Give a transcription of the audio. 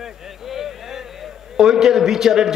ওইটার বিচারের।